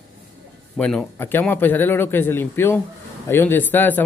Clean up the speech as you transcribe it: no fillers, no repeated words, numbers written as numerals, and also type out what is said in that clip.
Bueno, aquí vamos a pesar el oro que se limpió. Ahí donde está.